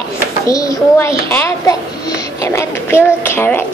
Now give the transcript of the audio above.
See who I have at my popular character.